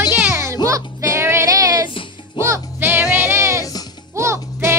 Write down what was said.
Again. Whoop, there it is. Whoop, there it is. Whoop, there.